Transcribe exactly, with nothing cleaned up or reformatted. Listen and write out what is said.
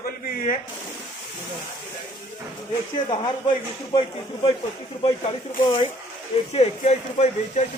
B एकशे दहा रुपये, वीस रुपये, तीस रुपये, पस्तीस रुपये, चाळीस रुपये, एकशे एक्केचाळीस रुपये, बेचाळीस.